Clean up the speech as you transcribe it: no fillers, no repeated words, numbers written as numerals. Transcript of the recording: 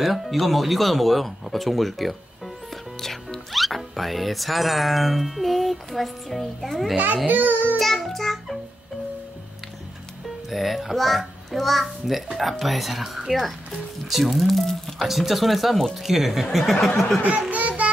이거는 먹어요. 아빠 좋은 거 줄게요. 자, 아빠의 사랑. 네, 고맙습니다. 네. 나도. 자, 자. 네, 아빠. 와. 네, 아빠의 사랑. 와. 찌용. 아, 진짜 손에 싸면 어떡해. 나도.